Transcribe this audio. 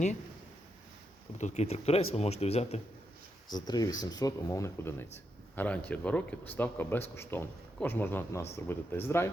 Тобто такий тракторець ви можете взяти за 3800 умовних одиниць. Гарантія 2 роки, доставка безкоштовна. Також можна у нас зробити тест-драйв.